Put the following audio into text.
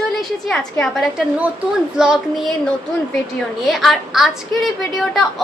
চলে এসেছি আজকে আবার একটা নতুন ব্লগ নিয়ে, নতুন ভিডিও নিয়ে। আর আজকের এই ভিডিওটা